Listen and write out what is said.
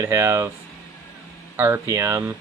Have RPM.